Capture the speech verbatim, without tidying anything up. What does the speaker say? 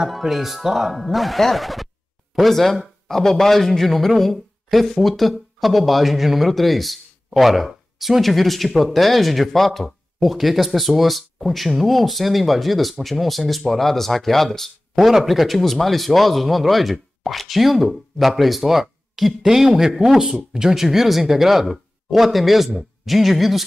Play Store? Não, pera. Pois é, a bobagem de número um refuta a bobagem de número três. Ora, se o antivírus te protege de fato, por que que as pessoas continuam sendo invadidas, continuam sendo exploradas, hackeadas por aplicativos maliciosos no Android, partindo da Play Store, que tem um recurso de antivírus integrado, ou até mesmo de indivíduos